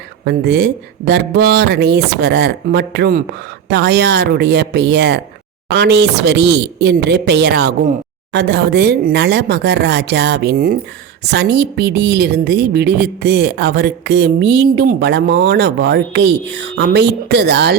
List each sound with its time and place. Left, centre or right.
0.3 s a woman's voice: right